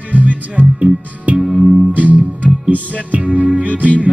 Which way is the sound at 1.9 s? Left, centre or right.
Right.